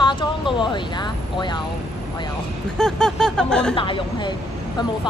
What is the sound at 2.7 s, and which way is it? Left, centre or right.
Speech, centre.